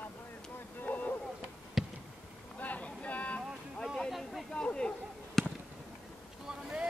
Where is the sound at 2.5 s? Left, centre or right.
Left.